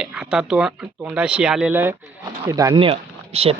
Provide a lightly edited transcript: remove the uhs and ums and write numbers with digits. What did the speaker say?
आता तोंडाशी आलेलं हे धान्य.